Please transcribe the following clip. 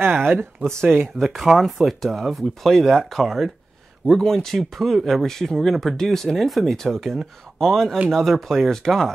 Add, let's say, the conflict of, we play that card. We're going to we're going to produce an infamy token on another player's god.